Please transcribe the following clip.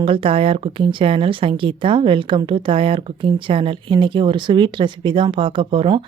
உங்கள் Thayar cooking channel Sangeetha. Welcome to Thayar cooking channel. இன்றைக்கி ஒரு ஸ்வீட் recipe தான் பார்க்க போகிறோம்.